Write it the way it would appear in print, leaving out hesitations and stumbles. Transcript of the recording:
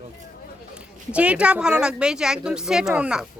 যেটা ভালো লাগবে, এই যে একদম সেট ওড়না।